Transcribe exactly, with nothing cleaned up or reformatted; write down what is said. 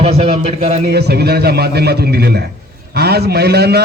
बाबासाहेब आंबेडकरांनी या संविधानाच्या माध्यमातून दिलेला आहे. आज महिलांना.